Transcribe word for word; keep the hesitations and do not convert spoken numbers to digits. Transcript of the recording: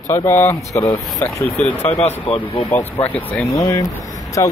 Tow bar, it's got a factory fitted tow bar supplied with all bolts, brackets and loom. Tail